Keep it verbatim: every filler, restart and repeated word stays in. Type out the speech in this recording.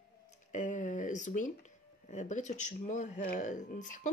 آه زوين. آه بغيتو تشموه آه ننصحكم.